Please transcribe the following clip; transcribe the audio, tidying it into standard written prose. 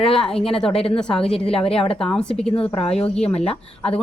ഇങ്ങനെ തുടരുന്ന സാഹചര്യത്തിൽ അവരെ അവിടെ താമസിപ്പിക്കുന്നത് പ്രായോഗികമല്ല. അതുകൊണ്ട്.